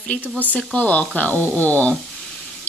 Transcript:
Frito, você coloca o